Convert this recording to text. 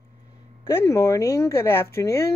Good morning, good afternoon,